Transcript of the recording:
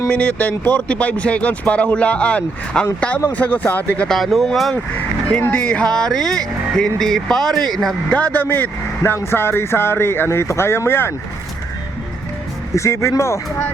Minute and 45 seconds para hulaan ang tamang sagot sa ating katanungang hindi hari, hindi pari, nagdadamit ng sari-sari. Ano ito? Kaya mo yan? Isipin mo.